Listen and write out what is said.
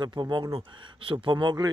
Da pomognu, su pomogli.